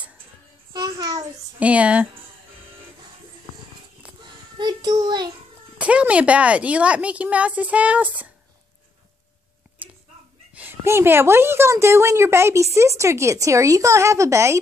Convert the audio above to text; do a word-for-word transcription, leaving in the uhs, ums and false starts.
Her house. Yeah. You do it. Tell me about it. Do you like Mickey Mouse's house? Bean Bear, what are you gonna do when your baby sister gets here? Are you gonna have a baby?